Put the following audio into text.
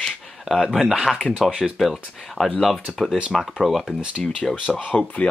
When the Hackintosh is built, I'd love to put this Mac Pro up in the studio, so hopefully